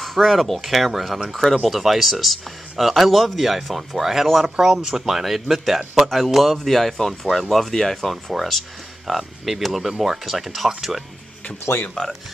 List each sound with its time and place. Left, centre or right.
0.0 s speech: centre
6.0 s speech: centre
12.0 s speech: centre